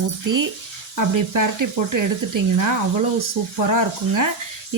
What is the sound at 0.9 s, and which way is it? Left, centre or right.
Speech, right.